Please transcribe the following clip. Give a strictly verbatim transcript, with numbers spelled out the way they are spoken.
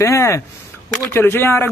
हैं। ओ चलो यहाँ रख।